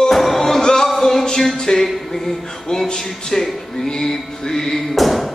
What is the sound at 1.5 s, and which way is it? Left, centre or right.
Music, left.